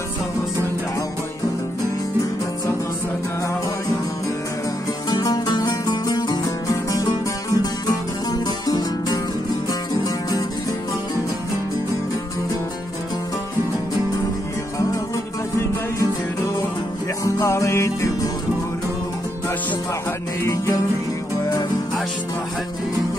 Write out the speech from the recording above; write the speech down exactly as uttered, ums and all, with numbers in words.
Ttaḍsan leɛwayer, ttaḍsan leɛwayer. Iɣaḍ lbaz ma yetru, iḥqer-it bururu, acṭaḥ-nni gar yiwen, acṭaḥ-nni.